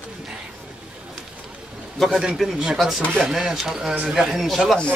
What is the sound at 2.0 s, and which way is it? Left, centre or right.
A man's voice, centre.